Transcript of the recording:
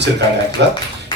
இருக்காங்க ஆக்சுவலாக.